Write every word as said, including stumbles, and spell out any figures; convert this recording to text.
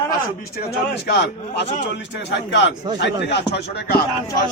পাঁচশো বিশ টাকা চল্লিশ কার, পাঁচশো চল্লিশ টাকা ষাট কার, ষাট টাকা ছয়শো টাকা।